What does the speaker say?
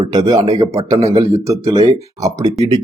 விட்டது. அநேக பட்டணங்கள் யுத்தத்திலே அப்படி.